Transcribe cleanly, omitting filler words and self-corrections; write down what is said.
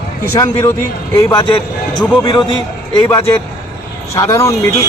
কিষাণ বিরোধী এই বাজেট, যুব বিরোধী এই বাজেট, সাধারণ মিডল।